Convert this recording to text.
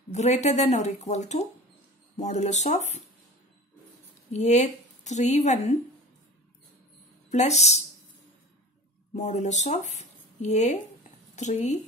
Greater than or equal to modulus of A31 plus modulus of A3.